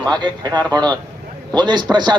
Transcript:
मागे घेणार म्हणून पोलीस प्रशासन.